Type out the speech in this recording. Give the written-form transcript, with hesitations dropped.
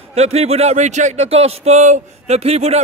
The people that reject the gospel, the people that